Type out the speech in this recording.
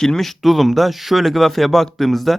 Çekilmiş durumda. Şöyle grafiğe baktığımızda.